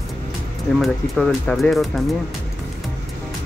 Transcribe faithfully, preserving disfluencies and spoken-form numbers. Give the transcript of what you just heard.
Vemos aquí todo el tablero también.